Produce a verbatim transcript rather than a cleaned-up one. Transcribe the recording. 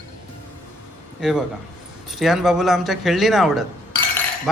हे बघा, श्रियान बाबूला आमच्या खेळणी नाही आवडत.